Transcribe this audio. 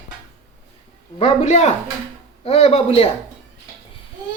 बाबुल्या, अय बाबुल्या.